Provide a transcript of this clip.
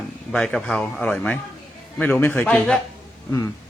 ใบกะเพราอร่อยไหม ไม่รู้ไม่เคยกินครับ อืม